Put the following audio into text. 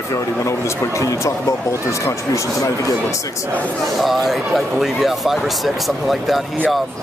If you already went over this, but can you talk about Bolter's contribution tonight? I think he had, what, 6? I believe, yeah, 5 or 6, something like that. He